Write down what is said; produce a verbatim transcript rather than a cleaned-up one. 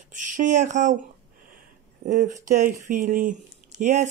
Przyjechał w tej chwili. Jest.